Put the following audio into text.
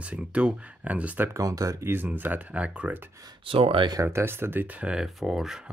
Thing 2, and the step counter isn't that accurate. So I have tested it for